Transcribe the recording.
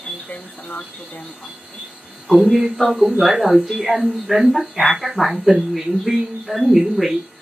And thanks a lot to them also. Cũng như tôi cũng gửi lời tri ân đến tất cả các bạn tình nguyện viên, đến những vị.